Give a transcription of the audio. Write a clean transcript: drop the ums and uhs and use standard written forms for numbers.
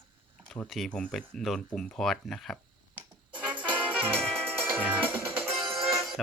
โทษทีผมไปโดนปุ่ม pause นะครับ นี่นะฮะ